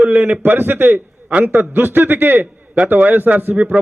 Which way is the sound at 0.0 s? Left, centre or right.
Right.